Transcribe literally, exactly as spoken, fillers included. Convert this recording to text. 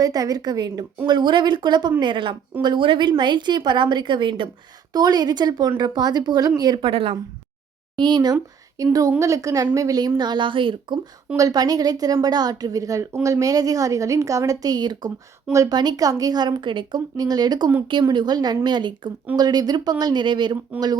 தவிர்க்க வேண்டும். உங்கள் உறவில் குழப்பம் நேரலாம். உங்கள் உறவில் மகிழ்ச்சியை பராமரிக்க வேண்டும். தோல் எரிச்சல் போன்ற பாதிப்புகளும் ஏற்படலாம். மீனம், இன்று உங்களுக்கு நன்மை விளையும் நாளாக இருக்கும். உங்கள் பணிகளை திறம்பட ஆற்றுவீர்கள். உங்கள் மேலதிகாரிகளின் கவனத்தை ஈர்க்கும். உங்கள் பணிக்கு அங்கீகாரம் கிடைக்கும். நீங்கள் எடுக்கும் முக்கிய முடிவுகள் நன்மை அளிக்கும். உங்களுடைய விருப்பங்கள் நிறைவேறும். உங்கள்.